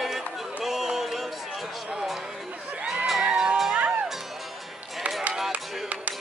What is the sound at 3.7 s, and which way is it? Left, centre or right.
Music, right.